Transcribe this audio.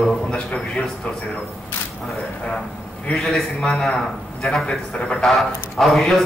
ಒಂದಷ್ಟು ವಿಜುವಲ್ಸ್ ತೋರಿಸಿದ್ರು. ಅಂದ್ರೆ ಯೂಶಲಿ ಸಿನಿಮಾನ ಜನ ಪ್ರೀತಿಸ್ತಾರೆ, ಬಟ್ ಆ ವಿಜುವಲ್ಸ್.